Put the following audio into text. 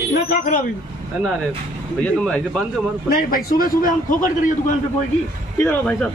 ना का खराब है? ना रे भैया, तुम ऐसे बंद हो। नहीं भाई, सुबह सुबह हम फोकट करिए दुकान पे कोई की। इधर आओ भाई साहब।